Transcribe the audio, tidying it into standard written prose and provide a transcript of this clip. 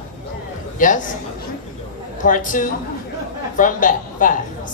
Yes? Part two, from back. 5,